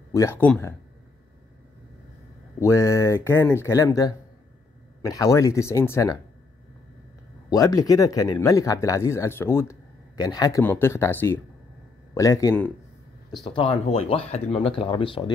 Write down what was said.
ويحكمها. وكان الكلام ده من حوالي 90 سنة. وقبل كده كان الملك عبد العزيز آل سعود كان حاكم منطقة عسير، ولكن استطاع أن هو يوحد المملكة العربية السعودية.